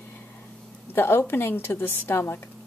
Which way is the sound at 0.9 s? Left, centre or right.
Left.